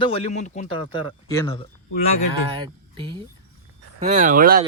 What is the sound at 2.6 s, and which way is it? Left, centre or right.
Speech, centre.